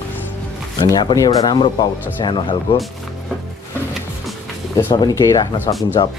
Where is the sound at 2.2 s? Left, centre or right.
Left.